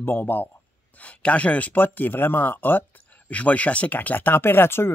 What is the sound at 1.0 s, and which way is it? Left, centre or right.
Speech, left.